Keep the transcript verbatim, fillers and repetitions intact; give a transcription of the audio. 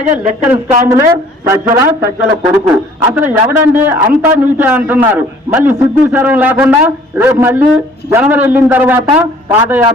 Liquor స్కాములో Sajjala, Sajjala కొడుకు. అసలు ఎవడండి అంతా నీటే అంటున్నారు. మళ్ళీ సిగ్గు శరం లేకుండా రేపు మళ్ళీ జనవరి వెళ్ళిన తర్వాత పాదయాత్ర.